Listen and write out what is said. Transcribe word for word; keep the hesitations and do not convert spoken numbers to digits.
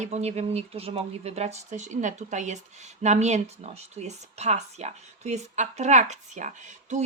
Bo nie wiem, niektórzy mogli wybrać coś inne. Tutaj jest namiętność, tu jest pasja, tu jest atrakcja, tu